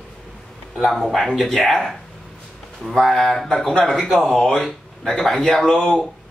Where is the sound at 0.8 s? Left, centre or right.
Centre.